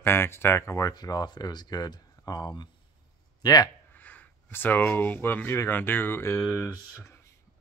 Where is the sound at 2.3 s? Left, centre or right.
Left.